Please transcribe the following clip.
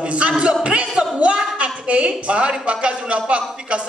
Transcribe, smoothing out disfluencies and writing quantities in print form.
At your place of work at 8. Mahali pa kazi unafaa kufika.